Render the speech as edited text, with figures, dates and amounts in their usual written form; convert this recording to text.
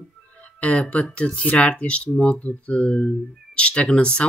para te tirar deste modo de estagnação.